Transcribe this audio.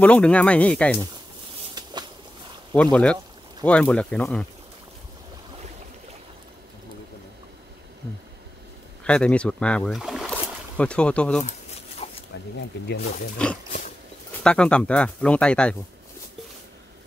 บ่ลงดึงง่าไม้นี่ใกล้นี่ โอนบ่เลิก โอ้ย บ่เลิกเนาะ ใครแต่มีสุดมาเว้ย โอ้โธ่ โธ่ โธ่ บัดนี้งานเป็นเดือนรถเดือนรถ ตักต่ำๆ แต่ว่าลงใต้ใต้พู้น